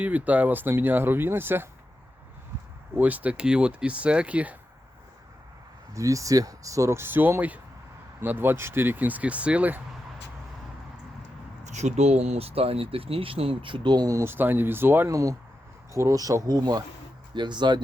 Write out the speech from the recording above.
Вітаю вас на Міні-Агро Вінниця. Ось такі от Ісекі 247 на 24 кінських сили. В чудовому стані технічному, в чудовому стані візуальному. Хороша гума як задня.